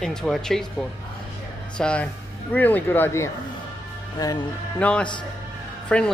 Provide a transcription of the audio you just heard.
Into a cheese board. So really good idea and nice, friendly.